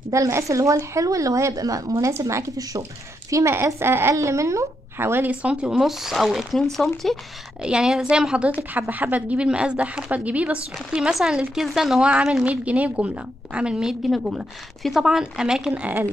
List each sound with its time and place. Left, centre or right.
0.1 s speech: right
2.1 s a woman's voice: right
3.8 s speech: right
4.1 s speech: right
4.9 s speech: right
5.3 s a woman's voice: centre
5.8 s speech: centre
7.6 s speech: centre
8.9 s a woman's voice: right
11.0 s speech: centre
12.3 s a woman's voice: centre
15.7 s a woman's voice: right